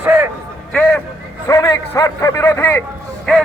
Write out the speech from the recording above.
যে শ্রমিক স্বার্থ বিরোধী যে।